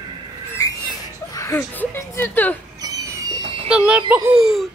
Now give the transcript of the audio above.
It's the level.